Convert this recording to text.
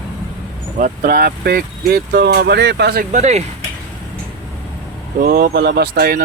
What traffic dito mga buddy, Pasig buddy. So palabas tayo.